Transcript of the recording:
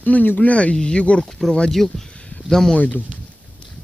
Ну, не гуляю, Егорку проводил, домой иду.